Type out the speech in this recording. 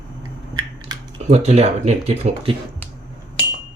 งวดที่แล้วเน้น76ติด